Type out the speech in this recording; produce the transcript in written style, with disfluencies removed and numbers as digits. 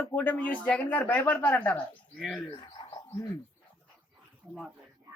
కూటమి చూసి జగన్ గారు భయపడతారంటారా? ఏం లేదు.